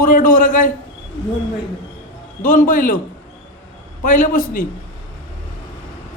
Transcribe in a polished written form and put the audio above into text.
गुरं ढोरं काय? दोन बैल. दोन बैल पहिल्यापासून.